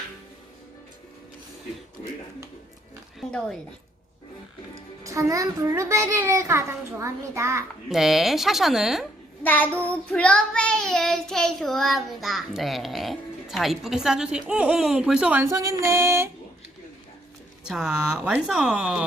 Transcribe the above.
넣을래. 저는 블루베리를 가장 좋아합니다. 네, 샤샤는? 나도 블루베리를 제일 좋아합니다. 네. 자, 이쁘게 싸주세요. 어머, 어머, 벌써 완성했네. 자, 완성.